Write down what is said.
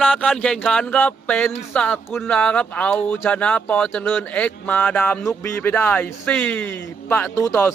การแข่งขันครับเป็นสกุลาครับเอาชนะปอเจริญเอ็กมาดามนุกบีไปได้4-0